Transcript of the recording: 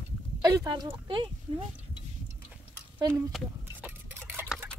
اجي فرخي نمت. نمت.